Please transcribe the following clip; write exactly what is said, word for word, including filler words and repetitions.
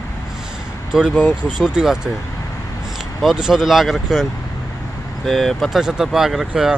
थोड़ी बहुत खूबसूरती वास्ते पौधे शौधे ला के रखे हुए ते पत्थर शत्थर पा के रखे होया।